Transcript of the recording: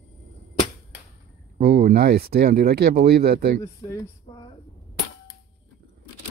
Oh, nice. Damn, dude, I can't believe that thing. The same spot.